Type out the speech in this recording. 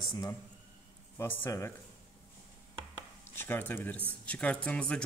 Bastırarak çıkartabiliriz. Çıkarttığımızda